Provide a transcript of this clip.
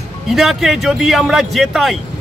ইনাকে যদি আমরা জেতাই,